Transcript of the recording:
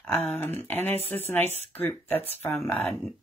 And it's this nice group that's from